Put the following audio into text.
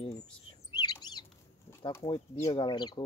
Está com 8 dias, galera, que eu